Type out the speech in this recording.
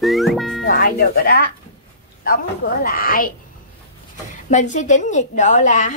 Rồi được rồi đó. Đóng cửa lại. Mình sẽ chỉnh nhiệt độ là.